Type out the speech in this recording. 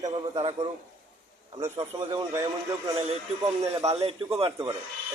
করবো তারা করুক। আমরা সবসময় যেমন ভাই এমন যোগ নাহলে একটু কম নিলে বাড়লে একটু কম বাড়তে পারে।